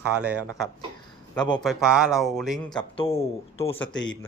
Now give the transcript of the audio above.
ค้าแล้วนะครับ ระบบไฟฟ้าเราลิงก์กับตู้ steam.